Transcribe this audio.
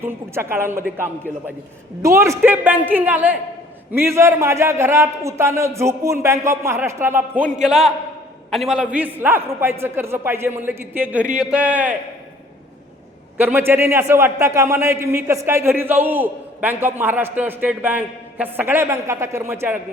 इथून पुढच्या काळांमध्ये काम केलं पाहिजे. Door step banking आलंय. मी जर माझ्या घरात उतानं झोपून बँक ऑफ महाराष्ट्राला फोन केला आणि मला 20 लाख रुपयाचं कर्ज पाहिजे म्हणलं की ते घरी येतंय. कर्मचाऱ्यांनी असं वाटता कामा नाही की मी कसं काय घरी जाऊ. Bank of Maharashtra, state bank ह्या सगळ्या बँका आता कर्मचारी.